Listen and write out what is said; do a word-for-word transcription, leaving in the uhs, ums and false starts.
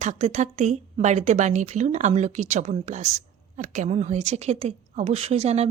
থাকতে থাকতেই বাড়িতে বানিয়ে ফেলুন আমলকি চ্যবনপ্রাশ। আর কেমন হয়েছে খেতে অবশ্যই জানাবেন।